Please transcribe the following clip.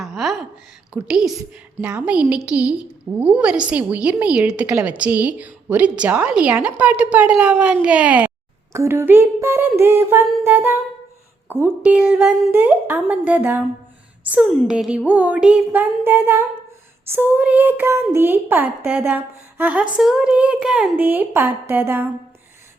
குட்டீஸ், நாம இன்னைக்கு ஊ வரிசை உயிர்மெய் எழுத்துக்களை வச்சு ஒரு ஜாலியான பாட்டு பாடலாம் வாங்க. குருவி பறந்து வந்ததாம், கூட்டில் வந்து அமர்ந்ததாம், சுண்டெலி ஓடி வந்ததாம், சூரியகாந்தியை பார்த்ததாம், ஆஹா சூரியகாந்தியை பார்த்ததாம்.